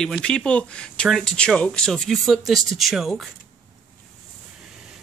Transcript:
When people turn it to choke, so if you flip this to choke,